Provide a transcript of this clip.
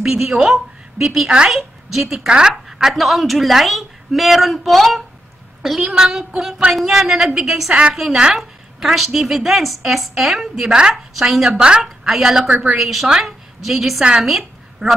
BDO, BPI, GTCAP, at noong July, meron pong 5 kumpanya na nagbigay sa akin ng cash dividends. SM, di ba? China Bank, Ayala Corporation, JG Summit,